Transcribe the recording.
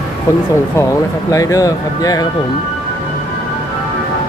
คนส่งของนะครับไรเดอร์ครับแย่ครับผม